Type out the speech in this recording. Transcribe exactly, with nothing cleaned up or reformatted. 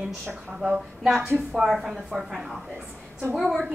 In Chicago, not too far from the Forefront office. So we're working.